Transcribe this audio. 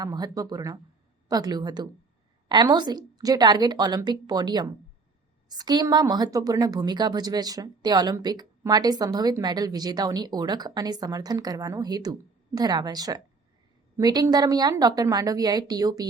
મહત્વપૂર્ણ પગલું હતું. એમઓસી, જે target Olympic podium સ્કીમમાં મહત્વપૂર્ણ ભૂમિકા ભજવે છે, તે ઓલિમ્પિક માટે સંભવિત મેડલ વિજેતાઓની ઓળખ અને સમર્થન કરવાનો હેતુ ધરાવે છે. મીટિંગ દરમિયાન ડોક્ટર માંડવિયાએ ટીઓપી.